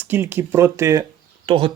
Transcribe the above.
Скільки проти того.